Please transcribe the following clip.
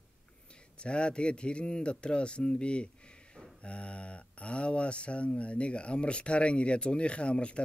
За, тэгээд тэрэн дотроос нь би ааваасаа нэг амралтаараа ирээ, зуныхаа амралтаар.